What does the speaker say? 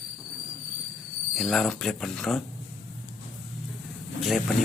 எல்லாரும் ப்ளே பண்ணுறோம். ப்ளே பண்ணி.